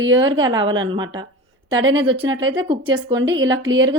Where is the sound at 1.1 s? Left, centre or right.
Centre.